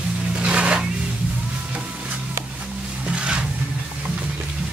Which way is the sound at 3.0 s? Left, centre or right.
Right.